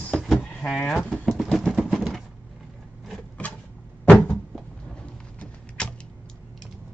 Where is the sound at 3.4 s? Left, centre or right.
Centre.